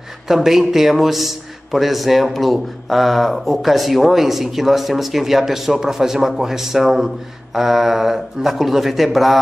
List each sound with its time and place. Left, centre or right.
0.3 s a man's voice: centre